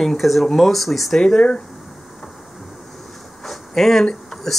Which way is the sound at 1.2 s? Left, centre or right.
Centre.